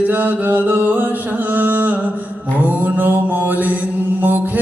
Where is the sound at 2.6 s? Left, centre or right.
Right.